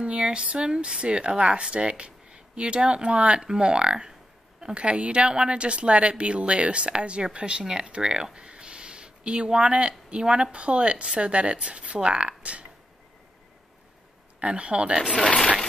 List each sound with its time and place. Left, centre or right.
0.0 s a woman's voice: right
14.4 s a woman's voice: right
15.2 s speech: left